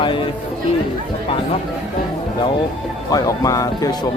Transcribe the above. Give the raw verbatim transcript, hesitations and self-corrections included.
ไปที่ปางเนาะ เดี๋ยวค่อยออกมาเที่ยวชม